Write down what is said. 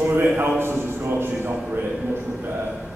Some of it helps us as coaches operate much, much better.